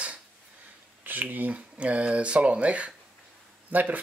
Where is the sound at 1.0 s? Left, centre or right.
Right.